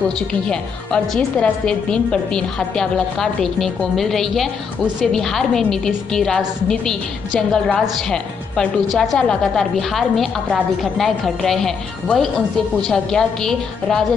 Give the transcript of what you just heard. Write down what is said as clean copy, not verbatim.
हो चुकी है और जिस तरह से दिन पर दिन हत्या बलात्कार देखने को मिल रही है, उससे बिहार में नीतीश की राजनीति जंगल राज है। पलटू चाचा लगातार बिहार में आपराधिक घटनाएं घट रहे हैं। वहीं उनसे पूछा गया कि राजद।